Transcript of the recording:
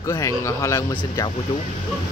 Cửa hàng Hoa Lan mình xin chào cô chú.